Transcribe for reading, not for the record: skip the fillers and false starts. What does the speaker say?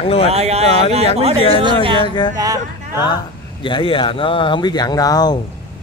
Luôn rồi. Rồi, nó dặn nó về luôn rồi kìa. Đó. Dễ à, nó không biết dặn đâu.